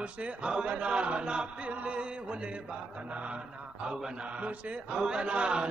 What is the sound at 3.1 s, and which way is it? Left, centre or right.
Speech, right.